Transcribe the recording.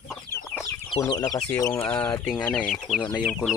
Puno na kasi yung ating ano eh, puno na yung kulungan.